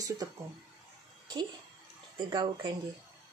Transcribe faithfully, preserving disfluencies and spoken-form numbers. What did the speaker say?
Susu tepung. Okey, kita gaulkan dia.